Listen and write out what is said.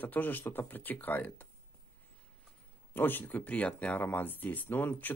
Это тоже что-то протекает. Очень такой приятный аромат здесь. Но он что-то